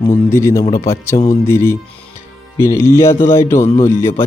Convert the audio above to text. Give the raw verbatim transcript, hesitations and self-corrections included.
മുന്തിരി, നമ്മുടെ പച്ചമുന്തിരി, പിന്നെ ഇല്ലാത്തതായിട്ടൊന്നുമില്ല.